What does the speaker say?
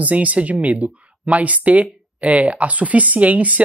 Ausência de medo, mas ter a suficiência.